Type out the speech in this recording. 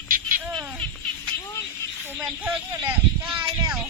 เออ ผู้แม่นเทิงนั่นแหละกายแล้ว